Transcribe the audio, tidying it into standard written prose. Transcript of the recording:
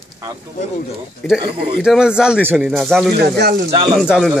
এটার মাঝে জাল দিছো নি? না, জাল উল না। জাল উল না।